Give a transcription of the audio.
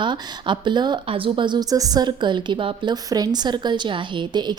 आपलं आजूबाजूचं सर्कल किंवा आपलं फ्रेंड सर्कल जे आहे ते एक.